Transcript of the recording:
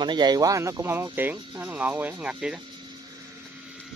Mà nó dày quá nó cũng không phát triển, nó ngọn quá, ngặt vậy đó.